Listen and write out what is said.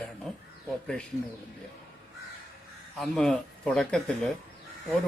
ആണ് operation Olympia. അന്ന് തുടക്കത്തിൽ ഓരോ